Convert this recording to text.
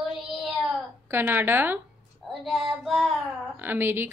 Canada, America.